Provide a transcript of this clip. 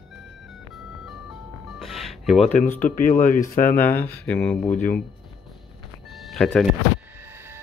И вот и наступила весна, и мы будем... Хотя нет.